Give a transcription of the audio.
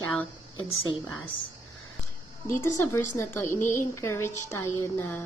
Out and save us. Dito sa verse na to, ini-encourage tayo na